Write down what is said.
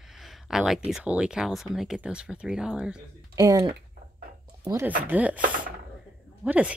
I like these holy cows, so I'm going to get those for $3. And what is this? What is